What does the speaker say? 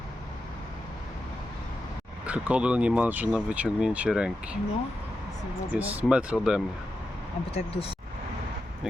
Krokodyl niemalże na wyciągnięcie ręki. No. Jest metr ode mnie. Aby tak do.